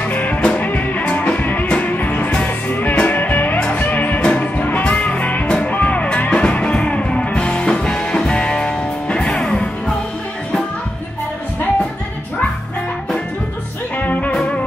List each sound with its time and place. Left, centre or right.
0.1 s music: left
13.9 s music: left